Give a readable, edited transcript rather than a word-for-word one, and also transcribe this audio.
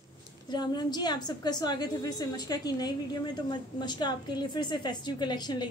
राम राम जी, आप सबका स्वागत है फिर से मशका की नई वीडियो में। तो मशका आपके लिए फिर से फेस्टिव कलेक्शन लेके।